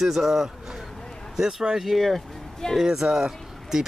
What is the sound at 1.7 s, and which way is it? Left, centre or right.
Speech, centre.